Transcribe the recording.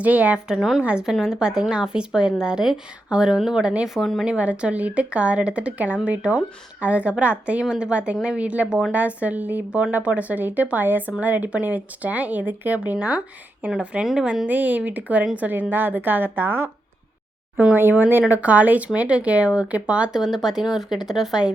Day afternoon husband வந்து பார்த்திங்கன்னா office போயிருந்தார். அவர் வந்து உடனே ஃபோன் பண்ணி வர சொல்லிவிட்டு கார் எடுத்துகிட்டு கிளம்பிட்டோம். அதுக்கப்புறம் அத்தையும் வந்து பார்த்திங்கன்னா வீட்டில் போண்டா போட சொல்லிவிட்டு பாயாசம்லாம் ரெடி பண்ணி வச்சுட்டேன். எதுக்கு அப்படின்னா என்னோடய ஃப்ரெண்டு வந்து வீட்டுக்கு வரேன்னு சொல்லியிருந்தா, அதுக்காகத்தான். இவன் வந்து என்னோடய college mate. Okay, பார்த்து வந்து பார்த்திங்கன்னா ஒரு கிட்டத்தட்ட 5.